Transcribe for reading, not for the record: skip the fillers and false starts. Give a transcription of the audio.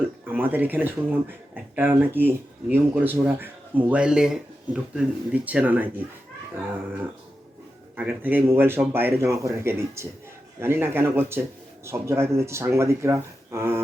আমাদের এখানে শুনলাম একটা নাকি নিয়ম করেছে, ওরা মোবাইলে ঢুকতে দিচ্ছে না নাকি, আগের থেকেই মোবাইল সব বাইরে জমা করে রেখে দিচ্ছে। জানি না কেন করছে। সব জায়গায় তো দেখছি সাংবাদিকরা।